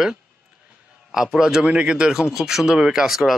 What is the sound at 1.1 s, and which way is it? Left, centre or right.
A man's voice, centre.